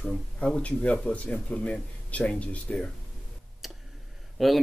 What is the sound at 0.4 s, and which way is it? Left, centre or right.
Speech, centre.